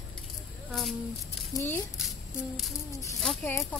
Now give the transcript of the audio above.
มี โอเค ขอบ